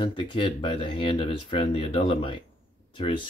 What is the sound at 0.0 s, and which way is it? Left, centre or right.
Speech, centre.